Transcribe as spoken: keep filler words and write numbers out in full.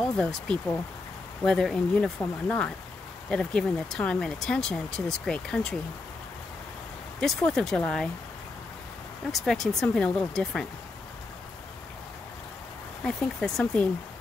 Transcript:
All those people, whether in uniform or not, that have given their time and attention to this great country. This fourth of July, I'm expecting something a little different. I think that something